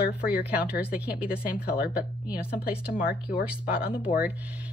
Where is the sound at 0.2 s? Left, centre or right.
Centre.